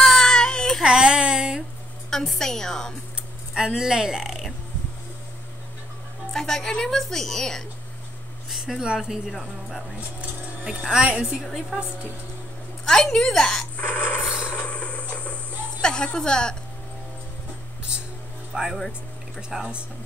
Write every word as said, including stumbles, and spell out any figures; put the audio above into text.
Hi! Hey. I'm Sam. I'm Lele. I thought your name was Leanne. There's a lot of things you don't know about me. Like, I am secretly a prostitute. I knew that. What the heck was that? Fireworks at the neighbor's house.